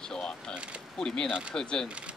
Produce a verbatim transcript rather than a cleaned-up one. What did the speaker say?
求啊，嗯，部里面啊，课政。